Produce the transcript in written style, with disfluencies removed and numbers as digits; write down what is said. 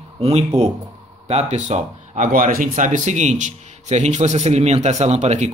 Um e pouco, tá, pessoal? Agora, a gente sabe o seguinte, se a gente fosse alimentar essa lâmpada aqui.